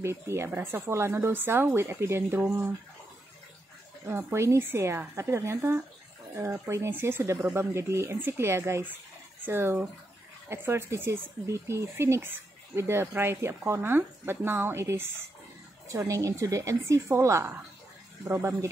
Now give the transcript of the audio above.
BP ya, Brassavola nodosa with Epidendrum Phoenicea. Tapi ternyata Phoenicea sudah berubah menjadi Encyclia guys. So at first this is BP Phoenix with the variety of Kona, but now it is turning into the Ensifola, berubah menjadi.